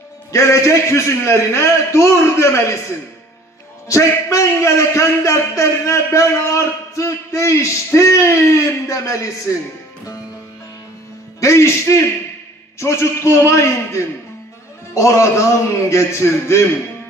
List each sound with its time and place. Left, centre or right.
0.3 s a man's voice: left
3.9 s a man's voice: left
11.4 s a man's voice: left